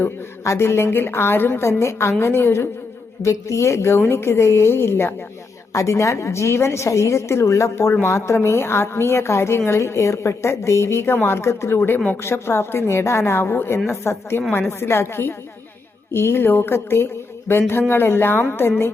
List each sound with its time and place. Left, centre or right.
0.4 s a woman's voice: left
3.2 s a woman's voice: left
5.7 s a woman's voice: left